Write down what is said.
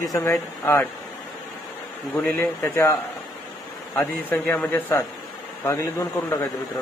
संख्या आहेत 8 गुणिले त्याच्या आधीची संख्या म्हणजे 7 भागिले 2 करून टाकायचं मित्रांनो.